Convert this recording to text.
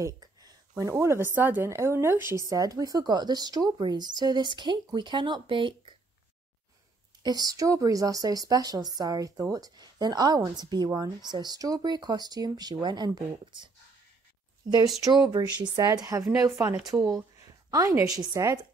When all of a sudden, oh no, she said, we forgot the strawberries, so this cake we cannot bake. If strawberries are so special, Sarie thought, then I want to be one, so strawberry costume she went and bought. Those strawberries, she said, have no fun at all. I know, she said,